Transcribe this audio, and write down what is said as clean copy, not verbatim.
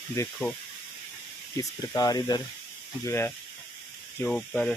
देखो किस प्रकार इधर जो है जो ऊपर।